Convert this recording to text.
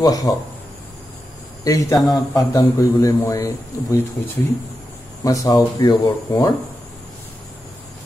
আহক, এই শিতানত পাঠদান কৰিবলৈ মই উপস্থিত হৈছোহি। মই চাওঁ প্ৰিয়বৰ কোঁৱৰ।